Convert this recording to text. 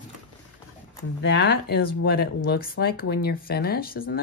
That is what it looks like when you're finished. Isn't